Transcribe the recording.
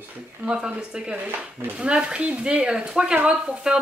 On va faire des steaks avec. On a pris des 3 carottes pour faire